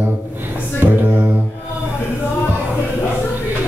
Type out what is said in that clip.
But.